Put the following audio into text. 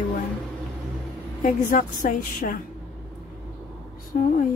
Exact size siya. So, ayan.